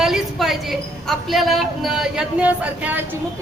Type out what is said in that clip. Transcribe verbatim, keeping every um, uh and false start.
मिळालीच पाहिजे. आपल्याला न- यज्ञासारख्या चिमुकल्या.